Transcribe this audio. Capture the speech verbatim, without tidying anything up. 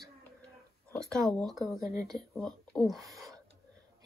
What's Kyle Walker we're gonna do? What? Oof.